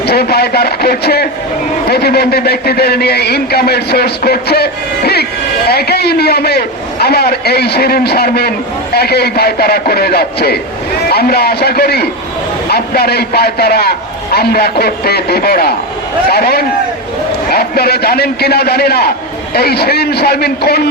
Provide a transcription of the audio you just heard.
যে পায়তারা করছে, প্রতিবন্ধী ব্যক্তিদের নিয়ে ইনকামের সোর্স করছে, ঠিক একই নিয়মে আমার এই শিরীন শারমিন একই পায়তারা করে যাচ্ছে। আমরা আশা করি আপনার এই পায়তারা আমরা করতে দেব না। কারণ আপনারা জানেন কিনা জানি না, এই শিরিন শারমিন কোন